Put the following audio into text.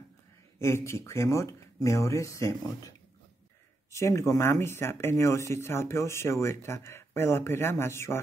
ერთი ქვემოთ, მეორე ზემოთ. შემდგომ ამისა პენეოსი ცალფეოს შეუერთა. ყველაფერ ამას შუა.